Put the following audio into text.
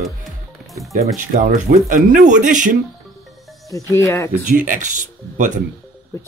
The damage counters with a new addition. The GX. The GX button. Which